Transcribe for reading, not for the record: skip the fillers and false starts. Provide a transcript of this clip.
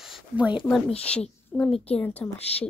Wait, let me get into my sheep.